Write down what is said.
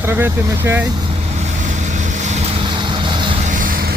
Травити мишей.